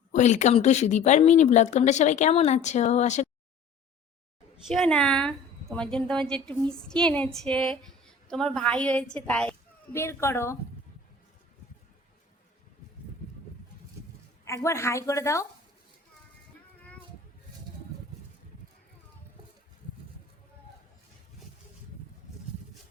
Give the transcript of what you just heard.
Welcome to সুদীপার mini blog. তোমরা সবাই কেমন আছো? আশা সোনা, তোমার জন্য তোমার যে একটু মিষ্টি এনেছে, তোমার ভাই হয়েছে তাই বের করো। একবার হাই করে দাও।